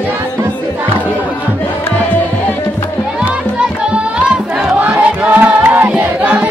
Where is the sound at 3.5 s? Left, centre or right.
Centre.